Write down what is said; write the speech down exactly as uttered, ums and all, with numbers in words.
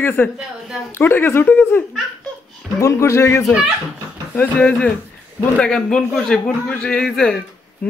গেছে, উঠে গেছে, উঠে গেছে, বোন খুশি হয়ে গেছে। ওই যে, ওই যে বোন দেখেন, বোন খুশি, বোন খুশি, এই যে।